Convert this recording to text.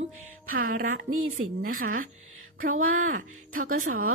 ภาระหนี้สินนะคะ เพราะว่าธกส.